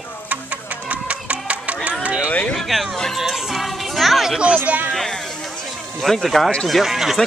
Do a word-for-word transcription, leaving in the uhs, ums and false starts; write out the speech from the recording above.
Are you really? Here we go, gorgeous. Now it cooled down. You think the guys can get? You think?